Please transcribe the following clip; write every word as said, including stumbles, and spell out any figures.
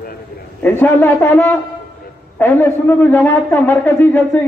इंशाअल्लाह ताला अहले सुन्नत जमात का मरकजी जलसे।